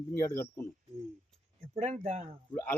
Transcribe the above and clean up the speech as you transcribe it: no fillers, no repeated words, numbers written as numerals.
Yard కట్టుకున్నాం. ఎప్పుడైనా ఇప్పుడు.